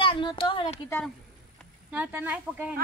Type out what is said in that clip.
No todos se la quitaron. No, esta no es porque es.